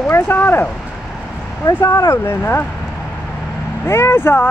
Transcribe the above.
Where's Otto? Where's Otto, Luna? There's Otto.